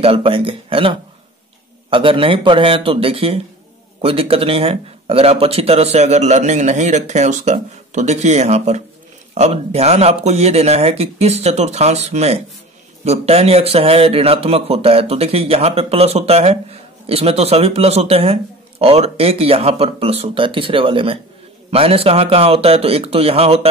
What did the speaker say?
निकाल पाएंगे, है ना। अगर नहीं पढ़े हैं तो देखिए कोई दिक्कत नहीं है, अगर आप अच्छी तरह से अगर लर्निंग नहीं रखे हैं उसका तो देखिए यहाँ पर अब ध्यान आपको ये देना है कि किस चतुर्थांश में जो tan x है ऋणात्मक होता है। तो देखिए यहाँ पे प्लस होता है, इसमें तो सभी प्लस होते हैं, और एक यहाँ पर प्लस होता है तीसरे वाले में। माइनस कहाँ कहाँ होता है, तो एक तो यहाँ होता है।